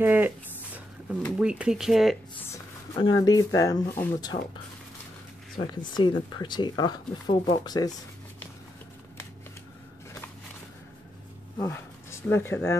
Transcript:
Kits and weekly kits. I'm going to leave them on the top so I can see the pretty, oh, the full boxes. Oh, just look at them.